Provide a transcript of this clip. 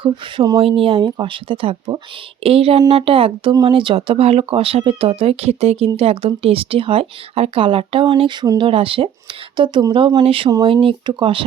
খুব সময় নিয়ে আমি কষাতে থাকবো। এই রান্নাটা একদম মানে যত ভালো কষাবে ততই খেতে কিন্তু একদম টেস্টি হয় আর কালারটাও অনেক সুন্দর আসে। তো তোমরাও মানে সময় নিয়ে একটু কষা।